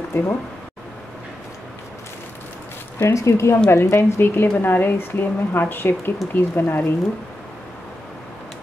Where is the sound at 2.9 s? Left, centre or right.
Left.